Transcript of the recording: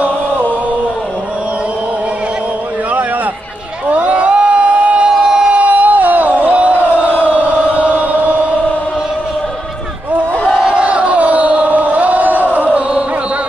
有了有了。哦。